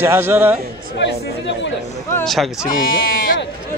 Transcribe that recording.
شي حاجة راه شحال قلتي لي؟